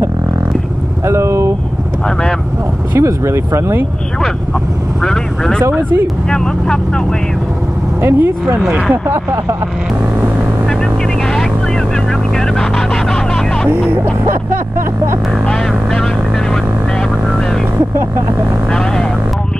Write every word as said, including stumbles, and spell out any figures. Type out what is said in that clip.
Hello. Hi, ma'am. Oh, she was really friendly. She was really, really So was he. Yeah, most cops don't wave. And he's friendly. I'm just kidding. I actually have been really good about not following you. I have never seen anyone stab with their leg. Now I have.